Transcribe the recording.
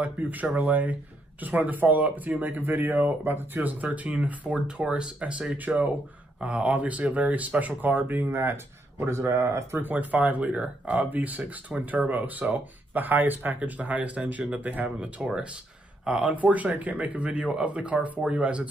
Buick Chevrolet. Just wanted to follow up with you and make a video about the 2013 Ford Taurus SHO. Obviously a very special car, being that, what is it, a 3.5 liter V6 twin turbo. So the highest package, the highest engine that they have in the Taurus. Unfortunately, I can't make a video of the car for you as it's